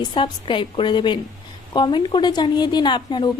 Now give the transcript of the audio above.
Subscribe করে দেবেন। Comment করে জানিয়ে দিন আপনার।